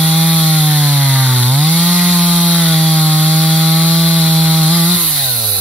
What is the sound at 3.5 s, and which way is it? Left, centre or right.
Wood, centre.